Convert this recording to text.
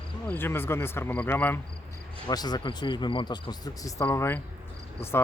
No, idziemy zgodnie z harmonogramem. Właśnie zakończyliśmy montaż konstrukcji stalowej. Została